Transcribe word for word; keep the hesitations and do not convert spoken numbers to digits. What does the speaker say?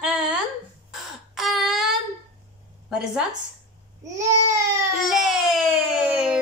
Een, een, wat is dat? Leeuw. Leeuw.